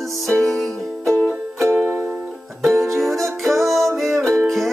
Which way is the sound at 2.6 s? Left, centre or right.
Centre.